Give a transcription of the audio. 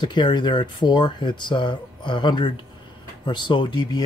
To carry there at 4, it's 100 or so dBm.